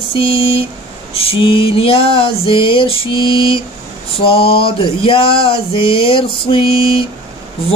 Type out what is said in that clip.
सी, शीन या ज़ेर शी, साद या ज़ेर सी।